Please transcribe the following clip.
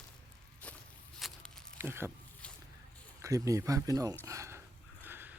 นะครับ คลิปนี้พาพี่น้อง